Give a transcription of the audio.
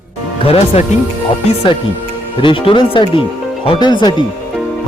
घरासाठी, ऑफिससाठी, रेस्टॉरंटसाठी, हॉटेलसाठी.